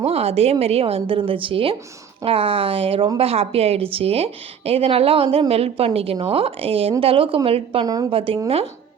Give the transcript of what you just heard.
அதே மாதிரியே வந்துருந்துச்சு. ரொம்ப ஹாப்பி ஆகிடுச்சி. இதை நல்லா வந்து மெல்ட் பண்ணிக்கணும். எந்த அளவுக்கு மெல்ட் பண்ணணும்னு பார்த்திங்கன்னா.